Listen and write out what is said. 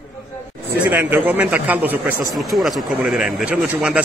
Presidente, un commento a caldo su questa struttura, sul comune di Rende. 150.